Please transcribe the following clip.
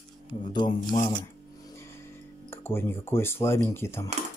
В дом мамы. Какой-никакой слабенький там.